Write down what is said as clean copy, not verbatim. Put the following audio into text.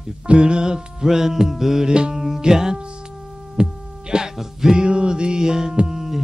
You've been a friend, but in gaps I feel the end.